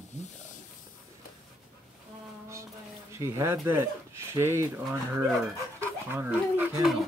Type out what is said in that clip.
She had that shade on her kennel.